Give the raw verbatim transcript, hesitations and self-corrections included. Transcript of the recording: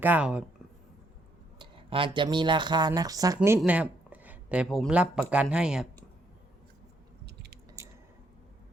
เก้าครับ อาจจะมีราคานักสักนิดนะครับ แต่ผมรับประกันให้ครับ